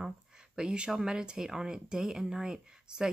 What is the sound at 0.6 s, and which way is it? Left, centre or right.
Speech, centre.